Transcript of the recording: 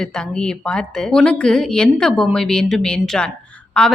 தங்கையை பார்த்து, உனக்கு எந்த பொம்மை வேண்டும் என்றான்.